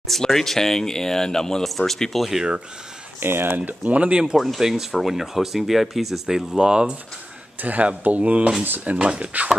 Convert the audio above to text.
It's Larry Cheng, and I'm one of the first people here. And one of the important things for when you're hosting VIPs is they love to have balloons and like a tray.